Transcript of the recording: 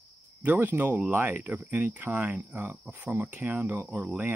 There was no light of any kind from a candle or lamp.